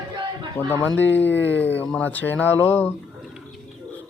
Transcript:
కొంతమంది మన చైనాలో.